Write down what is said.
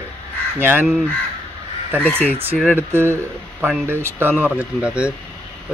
ഞാൻ തന്റെ ചേച്ചിയുടെ അടുത്ത് പണ്ട് ഇഷ്ടമെന്ന് പറഞ്ഞിട്ടുണ്ട്. അത്.